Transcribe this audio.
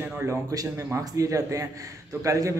और long question में marks दिए जाते हैं। तो कल के।